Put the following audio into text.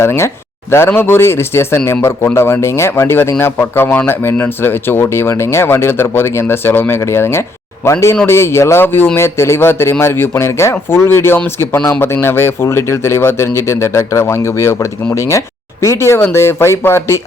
அதுங்க. Dharmapuri registration number கொண்ட வண்டிங்க. வண்டி பார்த்தீங்கன்னா பக்கமான மெயின்டெனன்ஸில் வச்சு ஓட்டிய வண்டிங்க. வண்டியில் தற்போதைக்கு எந்த செலவுமே கிடையாதுங்க. வண்டியினுடைய எல்லா வியூவுமே தெளிவாக தெரியுமா வியூ பண்ணியிருக்கேன். ஃபுல் வீடியோவும் ஸ்கிப் பண்ணாமல் பார்த்தீங்கன்னாவே ஃபுல் டீட்டெயில் தெளிவாக தெரிஞ்சுட்டு இந்த டிராக்டரை வாங்கி உபயோகப்படுத்திக்க முடியுங்க. பிடிஏ வந்து 5 பார்ட்டி.